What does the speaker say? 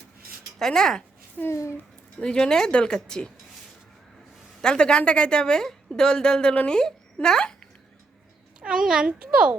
তাই না? দুইজনে দোল খাচ্ছি। তাহলে তো গানটা গাইতে হবে, দোল দোল দোলনি, না? আমি গান।